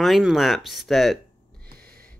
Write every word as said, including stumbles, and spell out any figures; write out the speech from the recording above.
Time lapse that